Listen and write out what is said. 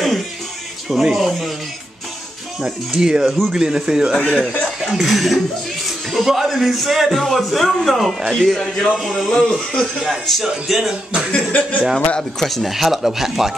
For me. Oh, man. Like deer hoogly in the face over there. But bro, I didn't even say it. That was him though. I did. Trying to get off on the low. Got Chuck dinner. Damn right, I be crushing the hell out of the hat pocket.